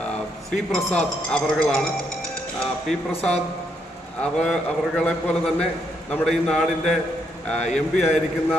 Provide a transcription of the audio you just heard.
P Prasad അവർകളാണ്. P Prasad അവർകളെ പോലെ തന്നെ നമ്മുടെ ഈ നാടിന്റെ MP ആയിരിക്കുന്ന.